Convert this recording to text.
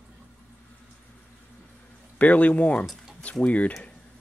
Barely warm. It's weird.